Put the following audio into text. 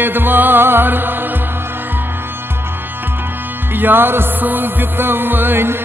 امیدوار۔ یا رسول دِتم وۄنۍ۔